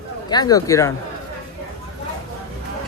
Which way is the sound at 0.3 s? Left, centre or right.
Centre.